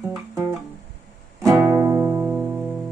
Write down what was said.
(no speech)